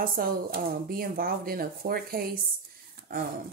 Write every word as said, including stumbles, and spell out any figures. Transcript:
Also, um, be involved in a court case. Um,